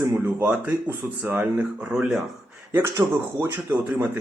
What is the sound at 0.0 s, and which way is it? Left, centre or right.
Speech, right.